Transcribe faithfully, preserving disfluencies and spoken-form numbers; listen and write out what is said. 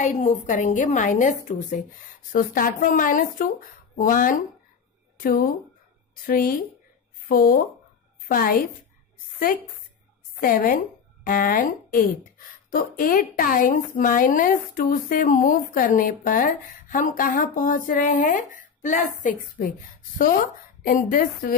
Move करेंगे minus two से। So start from minus two, one two three four five six seven and eight. तो eight times minus two से move करने पर हम कहाँ पहुंच रहे हैं? प्लस सिक्स पे। So in this.